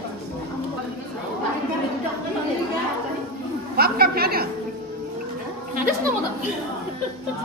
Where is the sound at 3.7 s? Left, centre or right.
Right.